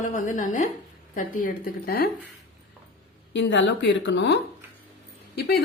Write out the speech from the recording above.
வந்து நான் தட்டி எடுத்துக்கிட்டேன். இந்த அளவுக்கு இருக்கணும். இப்போ இது.